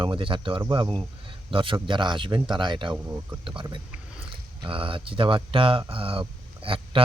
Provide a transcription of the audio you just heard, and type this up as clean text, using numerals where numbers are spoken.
মধ্যে ছাড়তে পারবো এবং দর্শক যারা আসবেন তারা এটা উপভোগ করতে পারবেন। চিতাবাঘটা একটা।